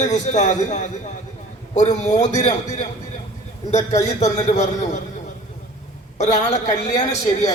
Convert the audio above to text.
ഉസ്താദ് ഒരു മോതിരം എന്റെ കയ്യിൽ തന്നിട്ട് പറഞ്ഞു, ഒരാളെ കല്യാണം ശരിയായി.